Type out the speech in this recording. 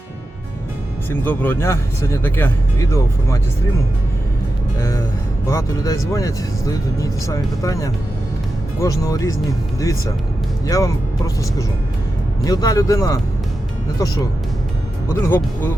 Всім доброго дня. Сьогодні таке відео в форматі стріму. Багато людей дзвонять, задають одні й ті самі питання. Кожного різні. Дивіться, я вам просто скажу. Ні одна людина, не то що один.